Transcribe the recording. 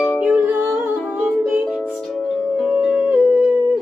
You love me still.